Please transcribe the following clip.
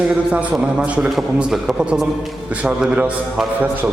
Girdikten sonra hemen şöyle kapımızı da kapatalım. Dışarıda biraz harfiyat çalışması.